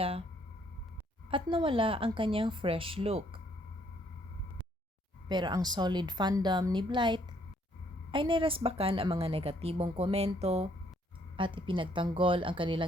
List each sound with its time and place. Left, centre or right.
0.0 s a woman's voice: right
1.3 s a woman's voice: right
5.3 s a woman's voice: centre